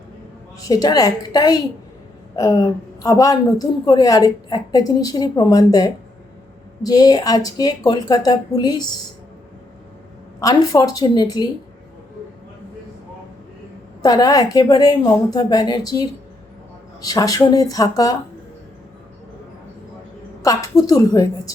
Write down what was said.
সেটার একটাই আবার নতুন করে আরেক একটা জিনিসেরই প্রমাণ দেয় যে আজকে কলকাতা পুলিশ আনফর্চুনেটলি তারা একেবারে মমতা ব্যানার্জির শাসনে থাকা কাঠপুতুল হয়ে গেছে।